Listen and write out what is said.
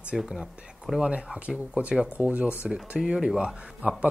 強くなって、これはね、履き心地が向上するというよりは圧迫。